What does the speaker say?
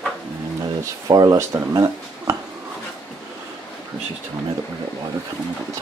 And that is far less than a minute. Percy's telling me that we got water coming over the